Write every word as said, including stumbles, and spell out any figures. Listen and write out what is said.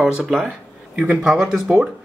Power supply. You can power this board.